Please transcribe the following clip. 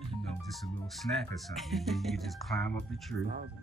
You know, just a little snack or something. And then you just climb up the tree.